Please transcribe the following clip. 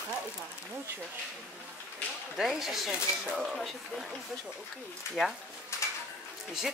Ja, ik maak nooit shirts. Deze zijn zo. Maar zit deze ook best wel oké. Ja. Je zit.